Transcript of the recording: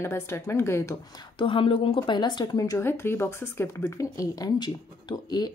By statement गए तो हम लोगों को पहला स्टेटमेंट जो है 3 boxes kept between A and G, तो ए।